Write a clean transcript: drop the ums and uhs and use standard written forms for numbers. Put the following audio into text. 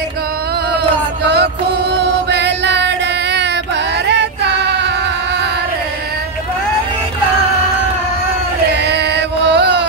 को खूब लड़े भरतार, भरतार वो।